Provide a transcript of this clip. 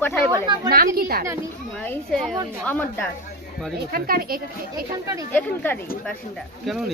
কথাই বলে না। নাম কি তার? অমর দাস। এখানকারই বাসিন্দা। কেন?